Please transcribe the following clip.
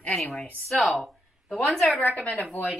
Anyway, so the ones I would recommend avoiding.